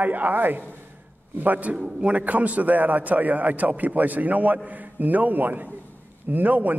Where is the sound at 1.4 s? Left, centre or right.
Right.